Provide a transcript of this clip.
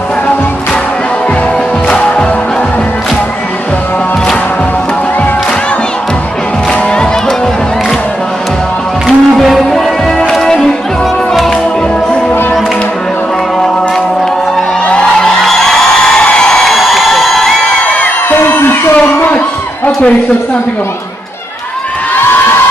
Thank you so much. Okay, so it's time to go home.